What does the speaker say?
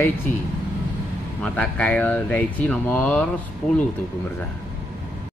Daichi. Mata kail Daichi nomor 10 tuh pemirsa.